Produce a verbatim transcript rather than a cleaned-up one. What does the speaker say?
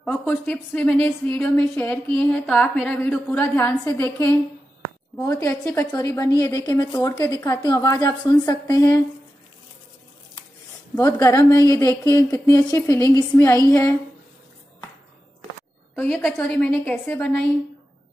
और कुछ टिप्स भी मैंने इस वीडियो में शेयर किए हैं, तो आप मेरा वीडियो पूरा ध्यान से देखें। बहुत ही अच्छी कचौरी बनी है। देखिए मैं तोड़ के दिखाती हूँ, आवाज़ आप सुन सकते हैं, बहुत गर्म है। ये देखिए कितनी अच्छी फीलिंग इसमें आई है। तो ये कचौरी मैंने कैसे बनाई।